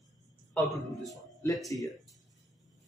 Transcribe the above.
How to do this one? Let's see here.